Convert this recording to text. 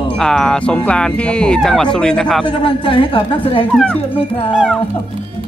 สงกรานต์ที่จังหวัดสุรินทร์นะครับ เป็นกำลังใจให้กับนักแสดงทุกเชือกด้วยครับ